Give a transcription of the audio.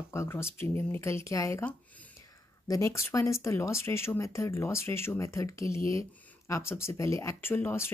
आपका gross premium निकल के आएगा। The next one is the loss ratio method. Loss ratio method के लिए आप सबसे पहले एक्चुअल लॉस